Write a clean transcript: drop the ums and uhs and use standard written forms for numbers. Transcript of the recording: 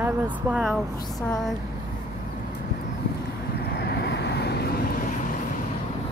As well, so.